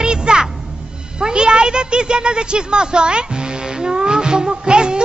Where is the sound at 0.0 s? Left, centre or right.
Right.